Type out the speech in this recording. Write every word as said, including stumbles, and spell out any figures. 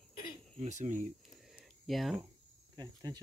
I'm assuming you. Yeah. Oh, okay, attention.